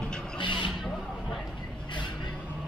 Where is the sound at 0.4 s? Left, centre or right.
Left.